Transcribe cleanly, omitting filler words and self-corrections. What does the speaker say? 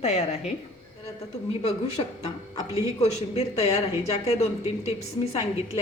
तयार आहे. तर आता तुम्ही बघू शकता आपली ही कोशिंबीर तयार आहे. ज्या काही 2-3 टिप्स मी सांगितल्या.